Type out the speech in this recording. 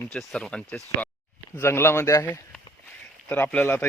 तुमचे सर्वांचे स्वागत. जंगलामध्ये आहे, तर आपल्याला आता.